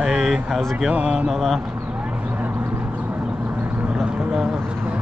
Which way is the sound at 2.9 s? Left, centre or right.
Right.